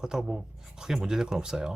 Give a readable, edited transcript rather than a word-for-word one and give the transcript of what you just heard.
그렇다고 뭐 크게 문제될 건 없어요.